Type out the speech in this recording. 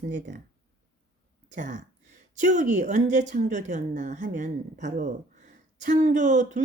자, 지옥이 언제 창조되었나 하면 바로 창조.